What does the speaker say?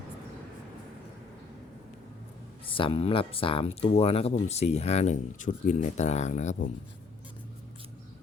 สำหรับ 3 ตัวนะครับผม 451 ชุดวินในตารางนะครับผม